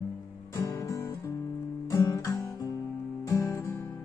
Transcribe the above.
(no speech)